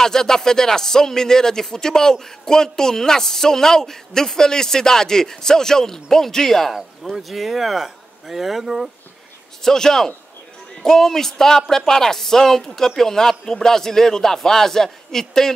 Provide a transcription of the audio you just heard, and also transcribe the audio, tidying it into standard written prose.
Da Federação Mineira de Futebol quanto Nacional de Felicidade. Seu João, bom dia. Bom dia, Baiano. Seu João, como está a preparação para o Campeonato Brasileiro da Várzea e tendo